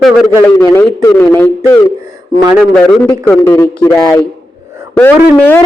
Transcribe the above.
அவர்களை நினைத்து நினைத்து மனம் வருந்திக் கொண்டிருக்கிறாய். ஒரு நேர.